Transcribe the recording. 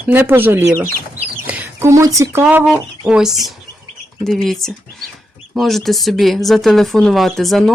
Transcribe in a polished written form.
Не пожаліла. Кому цікаво, ось, дивіться, можете собі зателефонувати за.